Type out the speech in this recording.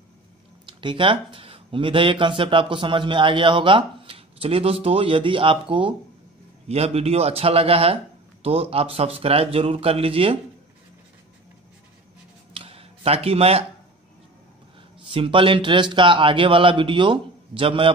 ठीक है, उम्मीद है ये कंसेप्ट आपको समझ में आ गया होगा। चलिए दोस्तों, यदि आपको यह वीडियो अच्छा लगा है तो आप सब्सक्राइब जरूर कर लीजिए, ताकि मैं सिंपल इंटरेस्ट का आगे वाला वीडियो जब मैं।